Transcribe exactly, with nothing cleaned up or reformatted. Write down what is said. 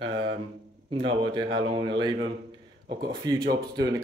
Um, no idea how long I'm gonna leave them. I've got a few jobs to do in the